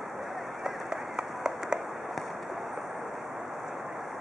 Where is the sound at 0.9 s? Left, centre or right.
Right.